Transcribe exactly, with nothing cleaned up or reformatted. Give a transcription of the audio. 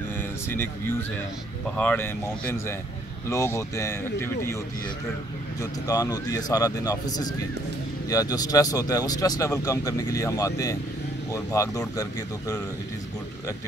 Scenic views हैं, पहाड़ हैं, माउंटेन्स हैं, लोग होते हैं, एक्टिविटी होती है। फिर जो थकान होती है सारा दिन ऑफिस की या जो स्ट्रेस होता है, वो स्ट्रेस लेवल कम करने के लिए हम आते हैं और भाग दौड़ करके तो फिर it is good activity.